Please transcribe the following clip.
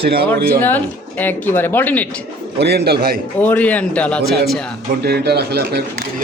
Original একেবারে বল্টিনেট। Oriental ভাই। Oriental, আচ্ছা আচ্ছা। ওরিয়েন্টাল আসলে আপনার।